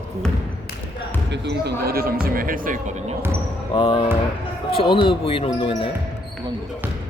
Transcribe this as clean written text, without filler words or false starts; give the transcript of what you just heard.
최수웅 선수 어제 점심에 헬스 했거든요. 아, 혹시 어느 부위를 운동했나요? 그건 모르죠.